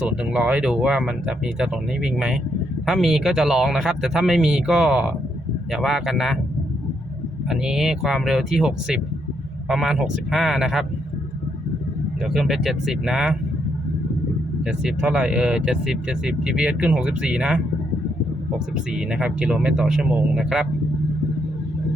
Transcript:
0ถึง100ดูว่ามันจะมีถนนให้วิ่งไหม ถ้ามีก็จะลองนะครับ แต่ถ้าไม่มีก็อย่าว่ากันนะ อันนี้ความเร็วที่ 60 ประมาณ 65 นะครับ เดี๋ยวขึ้นไป 70 นะ 70 เท่าไหร่เออ70 70 GPS ขึ้น 64 นะ 64 นะครับ กิโลเมตรต่อชั่วโมงนะครับ